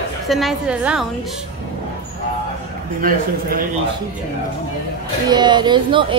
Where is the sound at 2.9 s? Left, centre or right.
Right.